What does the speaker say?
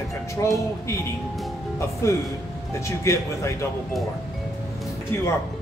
The controlled heating of food that you get with a double boiler. If you are